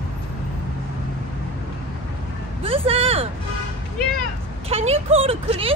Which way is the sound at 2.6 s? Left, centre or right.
Centre.